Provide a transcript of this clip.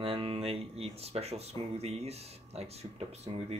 And then they eat special smoothies, like souped up smoothies.